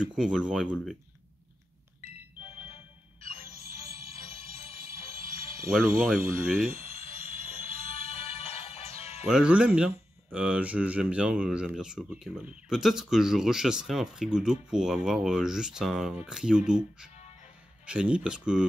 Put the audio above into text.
Du coup, on va le voir évoluer. On va le voir évoluer. Voilà, je l'aime bien. J'aime bien ce Pokémon. Peut-être que je rechasserai un Frigodo pour avoir juste un Cryodo Shiny, parce que